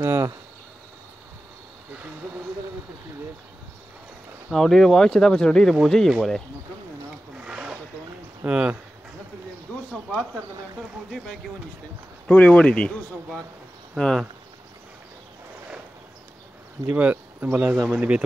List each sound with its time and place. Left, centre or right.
0.0 s cricket: right
4.5 s speech: centre
7.3 s wild animals: centre
8.5 s speech: centre
11.1 s speech: centre
12.3 s speech: centre
13.9 s speech: centre
16.9 s speech: right